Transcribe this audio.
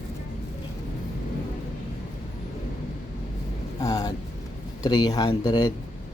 300.